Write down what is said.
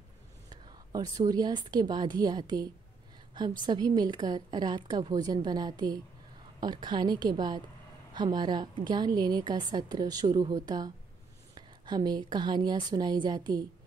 और सूर्यास्त के बाद ही आते। हम सभी मिलकर रात का भोजन बनाते और खाने के बाद हमारा ज्ञान लेने का सत्र शुरू होता। हमें कहानियाँ सुनाई जाती।